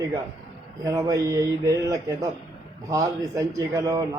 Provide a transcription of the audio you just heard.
85 ఏళ్ల క్రితం భారతి సంచికలో.